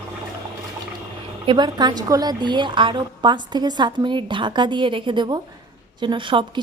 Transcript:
এবার কাঁচকলা দিয়ে আরও 5 থেকে 7 মিনিট ঢাকা দিয়ে রেখে দেবো, যেন সব।